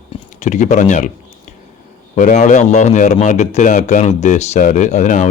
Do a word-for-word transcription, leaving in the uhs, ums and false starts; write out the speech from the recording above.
ചുരുക്കി പറഞ്ഞാൽ, ഒരാളെ അള്ളാഹു നേർമാർഗത്തിലാക്കാൻ ഉദ്ദേശിച്ചാൽ അതിനാവശ്യം.